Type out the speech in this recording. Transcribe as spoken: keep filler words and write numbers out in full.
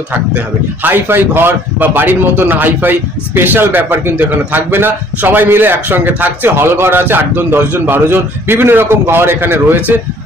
থাকতে হবে। হাইফাই ঘর বা বাড়ির মতন hi fi special ব্যাপার কিন্তু এখানে থাকবে না। সবাই মিলে একসঙ্গে থাকছে। হল ঘর আছে, আটজন, দশজন, বারো জন, বিভিন্ন রকম ঘর এখানে রয়েছে।